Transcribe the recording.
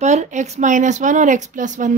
पर x minus 1 और x plus 1।